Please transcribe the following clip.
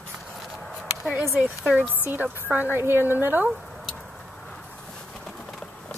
There is a third seat up front right here in the middle.